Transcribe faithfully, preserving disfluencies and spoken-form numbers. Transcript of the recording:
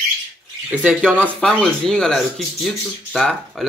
Esse aqui é o nosso famosinho, galera, o Kikito, tá? Olha.